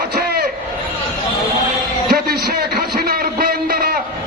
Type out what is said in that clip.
আছে। যদি শেখ হাসিনার গোয়েন্দারা।